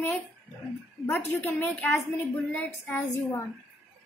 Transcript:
But you can make as many bullets as you want.